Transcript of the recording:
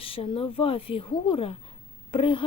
Нова фігура.